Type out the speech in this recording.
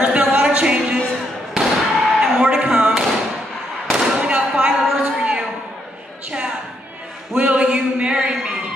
There's been a lot of changes and more to come. I've only got 5 words for you. Chad, will you marry me?